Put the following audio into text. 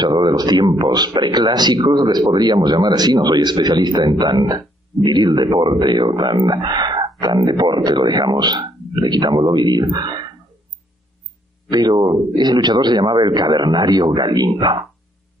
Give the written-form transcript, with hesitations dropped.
Luchador de los tiempos preclásicos, les podríamos llamar así, no soy especialista en tan viril deporte o tan deporte, lo dejamos, le quitamos lo viril. Pero ese luchador se llamaba el Cavernario Galindo.